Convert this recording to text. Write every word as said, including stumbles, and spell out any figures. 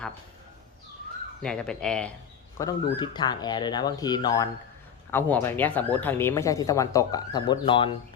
ครับ เนี่ยจะเป็นแอร์ ก็ต้องดูทิศทางแอร์ด้วยนะ บางทีนอน เอาหัวแบบเนี้ยสมมติทางนี้ไม่ใช่ทิศตะวันตกอะสมมตินอน